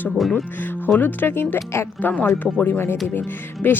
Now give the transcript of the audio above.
হলুদটা কিন্তু একদম অল্প পরিমাণে দেবেন, বেশি।